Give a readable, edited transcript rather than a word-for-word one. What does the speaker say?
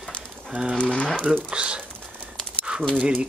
And that looks pretty